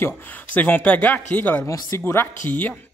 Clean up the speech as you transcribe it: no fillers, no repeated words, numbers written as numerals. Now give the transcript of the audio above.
Ó. Vocês vão pegar aqui, galera, vão segurar aqui, ó.